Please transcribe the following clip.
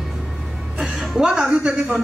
What have you taken from?